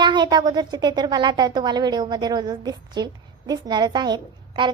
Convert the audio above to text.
आहेत अगोदरचे ते तर मला आता तुम्हाला व्हिडिओमध्ये रोजच दिसणारच आहेत, कारण.